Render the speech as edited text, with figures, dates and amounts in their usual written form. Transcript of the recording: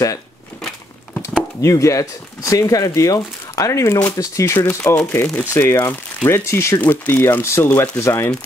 That you get same kind of deal. I don't even know what this t-shirt is. Oh, okay. It's a red t-shirt with the silhouette design.